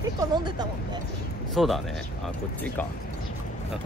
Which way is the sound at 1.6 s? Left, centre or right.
Centre.